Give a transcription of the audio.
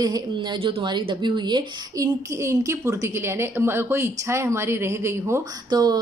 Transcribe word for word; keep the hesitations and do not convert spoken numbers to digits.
जो तुम्हारी दबी हुई है, इनकी इनकी पूर्ति के लिए, यानी कोई इच्छाएं हमारी रह गई हो तो।